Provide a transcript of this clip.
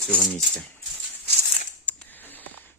Цього місця.